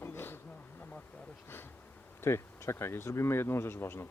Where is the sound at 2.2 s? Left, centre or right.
Left.